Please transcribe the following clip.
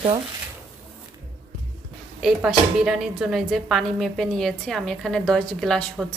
এই পাশে বিরিয়ানির জন্য এই যে পানি মেপে নিয়েছি আমি, এখানে 10 গ্লাস হচ্ছে।